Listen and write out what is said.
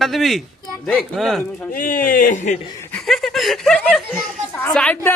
দিবি? দেখ। চারটা।